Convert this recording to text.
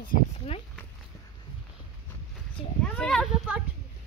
Sad snimaj. Nemoj ja započinjem.